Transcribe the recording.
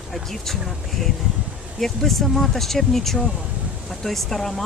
А дівчина гине. Якби сама, та ще б нічого, а то й стара.